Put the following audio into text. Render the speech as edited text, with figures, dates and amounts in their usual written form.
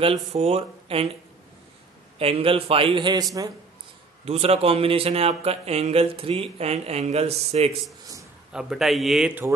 4 and angle 5 है इसमें। दूसरा कॉम्बिनेशन है आपका angle 3 and angle 6। अब बेटा ये थोड़ा